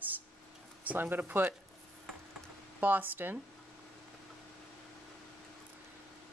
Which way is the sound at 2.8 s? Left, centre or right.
Right.